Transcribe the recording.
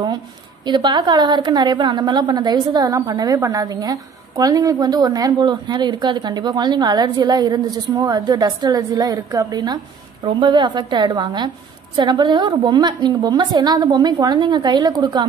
இது பார்க்க அழகாக இருக்கு நிறைய பேர் அந்த மாதிரிலாம் பண்ண, தயவுசெய்து அதெல்லாம் பண்ணவே பண்ணாதீங்க. குழந்தைங்களுக்கு வந்து ஒரு நேரம் போல் ஒரு நேரம் இருக்காது. கண்டிப்பாக குழந்தைங்க அலர்ஜிலாம் இருந்துச்சு, அது டஸ்ட் அலர்ஜிலாம் இருக்குது அப்படின்னா ரொம்பவே அஃபெக்ட் ஆகிடுவாங்க. ஸோ என்ன பொறுத்தவரைக்கும் ஒரு பொம்மை, நீங்கள் பொம்மை செய்யலாம், அந்த பொம்மை குழந்தைங்க கையில் கொடுக்காம.